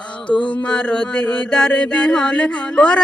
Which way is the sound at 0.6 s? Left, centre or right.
Centre.